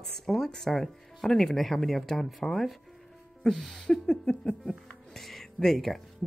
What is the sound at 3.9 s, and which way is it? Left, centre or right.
Speech, centre.